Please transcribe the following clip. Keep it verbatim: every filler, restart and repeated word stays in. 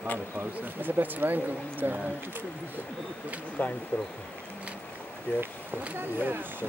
Oh, they're closer. There's a better angle down there. Stań trochę. Jeszcze, jeszcze.